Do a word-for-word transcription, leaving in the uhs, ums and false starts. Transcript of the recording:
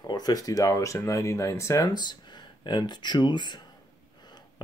or fifty dollars and ninety-nine cents, and choose.